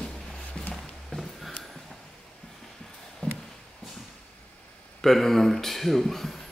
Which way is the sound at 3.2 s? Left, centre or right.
Left.